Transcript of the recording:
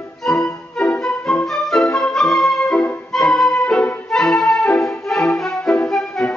(no speech)